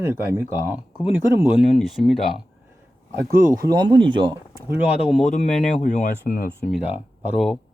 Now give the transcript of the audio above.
될 거 아닙니까? 그분이 그런 분은 있습니다. 아, 그 훌륭한 분이죠. 훌륭하다고 모든 면에 훌륭할 수는 없습니다. 바로.